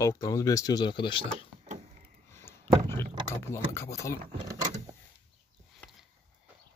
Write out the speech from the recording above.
Tavuklarımızı besliyoruz arkadaşlar. Şöyle kapılarını kapatalım.